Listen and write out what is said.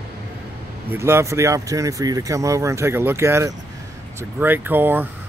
We'd love for the opportunity for you to come over and take a look at it. It's a great car.